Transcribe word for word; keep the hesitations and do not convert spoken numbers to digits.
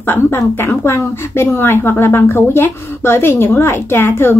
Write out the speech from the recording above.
Phẩm bằng cảm quan bên ngoài hoặc là bằng khứu giác, bởi vì những loại trà thường.